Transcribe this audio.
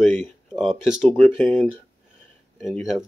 A pistol grip hand, and you have